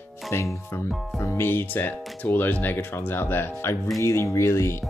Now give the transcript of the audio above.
thing from me to all those Negatrons out there. I really, really